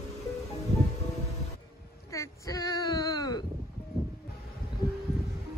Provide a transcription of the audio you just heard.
대추.